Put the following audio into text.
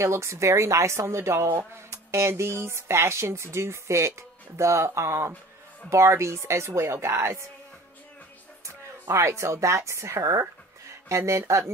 It looks very nice on the doll, and these fashions do fit the Barbies as well, guys. All right, so that's her. And then up